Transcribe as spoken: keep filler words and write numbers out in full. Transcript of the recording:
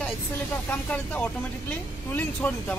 Accelerator कम कर देता, automatically tooling छोड़ देता।